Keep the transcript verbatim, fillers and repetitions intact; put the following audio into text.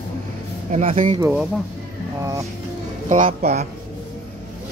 Enak sing iki lho apa? Uh, kelapa.